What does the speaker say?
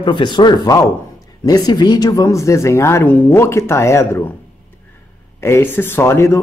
Professor Val. Nesse vídeo vamos desenhar um octaedro. É esse sólido